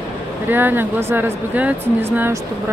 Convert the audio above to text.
Реально глаза разбегаются, не знаю, что брать.